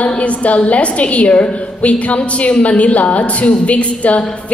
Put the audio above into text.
Is the last year we come to Manila to fix the.